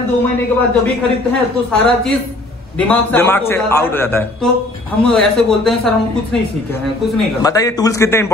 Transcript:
2 महीने के बाद जब भी खरीदते हैं तो सारा चीज दिमाग से आउट हो जाता है। तो हम ऐसे बोलते हैं सर हम कुछ नहीं सीखे हैं, कुछ नहीं करते। बताइए टूल्स कितने।